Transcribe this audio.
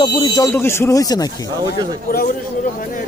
পুরোপুরি জলটুকি শুরু হয়েছে নাকি?